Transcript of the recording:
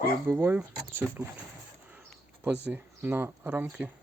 Вибиваю, це тут пази на рамки.